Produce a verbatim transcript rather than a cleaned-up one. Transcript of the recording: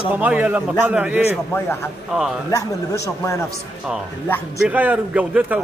مية لما طالع اللحم اللي إيه؟ بيشرب مية يا حاج. آه. اللحم اللي بيشرب مية نفسه. آه اللحم مش بيغير جودتها.